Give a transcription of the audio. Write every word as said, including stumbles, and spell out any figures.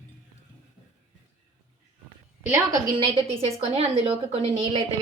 ఇలా ఒక గిన్నె అయితే తీసేసుకొని అందులోకి కొన్ని నీళ్ళు అయితే.